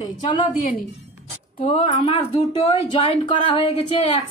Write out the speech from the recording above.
চলো দিয়ে নিই। তো আমার দুটোই জয়েন্ট করা হয়ে গেছে এক।